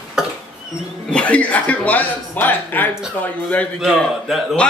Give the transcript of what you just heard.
Why I actually thought you was actually No, that.